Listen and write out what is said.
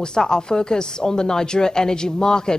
We'll start our focus on the Nigeria energy market.